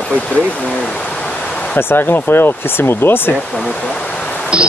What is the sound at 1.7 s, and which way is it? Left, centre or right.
Speech, left.